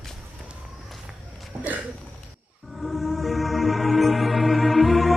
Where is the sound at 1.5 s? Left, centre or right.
Right.